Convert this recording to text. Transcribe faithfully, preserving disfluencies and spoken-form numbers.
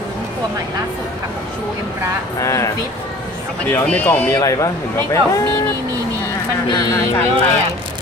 ตัวใหม่ล่าสุดค่ะของชูเอมระ อ่า ฟิต เดี๋ยวในกล่องมีอะไรบ้างเห็น ในกล่องมีมีมีมีมันมีเรียกว่าอะไรอะ